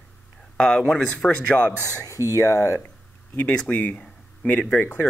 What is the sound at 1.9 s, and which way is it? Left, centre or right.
Speech, left.